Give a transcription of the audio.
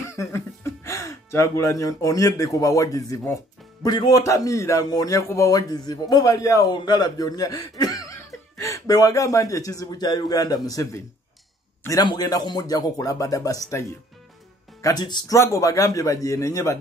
Kyagulanyi onyedde ku bawagizi bo. Buli lw'otamiira ng'onya ku bawagizi bo. Bo bali awo ngalabye onya. Be wagamba nti ekizibu kya Uganda Museveni, era mugenda kumuggyako ku labadaba style. Kati struggle bagambye bagyenenye.